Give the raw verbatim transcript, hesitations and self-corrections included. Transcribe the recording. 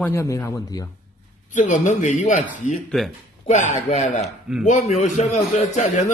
完全没啥问题啊。这个能给一万七？对，乖乖的，嗯，我没有想到这价钱能。